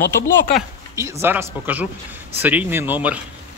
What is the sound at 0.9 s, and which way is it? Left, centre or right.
Speech, centre.